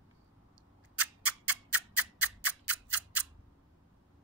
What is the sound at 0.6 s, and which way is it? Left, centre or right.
Scissors, centre.